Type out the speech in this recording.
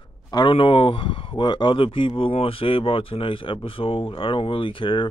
I don't know what other people are going to say about tonight's episode. I don't really care.